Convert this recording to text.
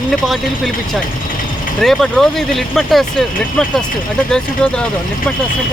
అన్ని పార్టీలు పిలిపించాయి. రేపటి రోజు ఇది లిట్మస్ టెస్ట్ అంటే తెలిసిందో తెలియదు. లిట్మస్ టెస్ట్ అంటే.